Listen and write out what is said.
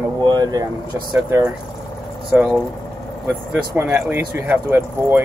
The wood and just sit there. So with this one, at least you have to avoid.